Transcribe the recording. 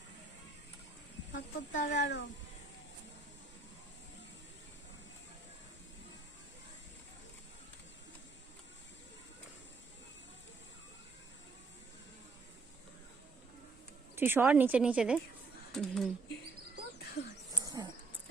ভাগ করতে হবে আরো। তুই সর, নিচে নিচে দে। হুম।